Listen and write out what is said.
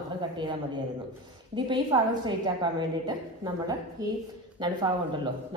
Cut ചെയ്താൽ മതിയായിരുന്നു. ഇതിപ്പോൾ ഈ ഭാഗം സ്ട്രെയിറ്റ് ആക്കാൻ വേണ്ടിയിട്ട് നമ്മൾ ഈ നടുഭാഗം ഉണ്ടല്ലോ,